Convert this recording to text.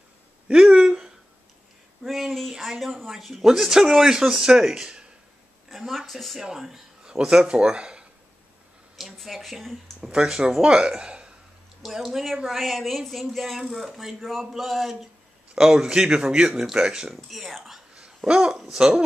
You. Randy, I don't want you to. Well, just tell me what you're supposed to take. Amoxicillin. What's that for? Infection. Infection of what? Well, whenever I have anything done, they draw blood. Oh, to keep you from getting infection. Yeah. Well, so.